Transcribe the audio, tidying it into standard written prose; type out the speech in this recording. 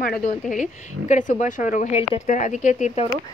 ಮಾಡೋದು ಅಂತ ಹೇಳಿ ಈ ಕಡೆ ಸುಭಾಷ್ ಅವರು ಹೇಳ್ತಾ ಇರ್ತಾರೆ. ಅದಕ್ಕೆ ತೀರ್ಥ ಅವರು.